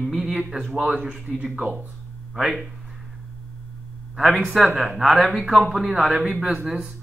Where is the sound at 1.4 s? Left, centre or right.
Right.